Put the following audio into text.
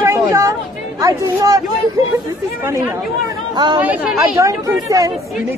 Stranger. I do not. This is funny now. I don't consent.